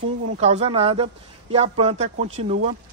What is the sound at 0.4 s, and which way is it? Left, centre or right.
Speech, centre.